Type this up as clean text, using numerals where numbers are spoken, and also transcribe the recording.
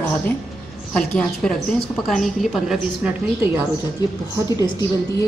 चढ़ा दें, हल्की आंच पे रख दें इसको पकाने के लिए। 15-20 मिनट में ही तैयार हो जाती है। बहुत ही टेस्टी बनती है।